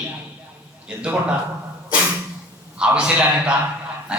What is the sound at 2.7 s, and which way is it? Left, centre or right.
Speech, centre.